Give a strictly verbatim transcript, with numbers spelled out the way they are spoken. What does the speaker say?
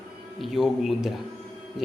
યોગ મુદ્રા.